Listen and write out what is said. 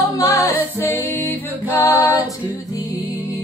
My Savior God, to thee.